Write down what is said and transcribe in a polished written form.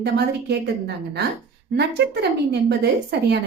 இந்த மாதிரி கேட்டிருந்தாங்கன்னா நட்சத்திர மீன் என்பது சரியான.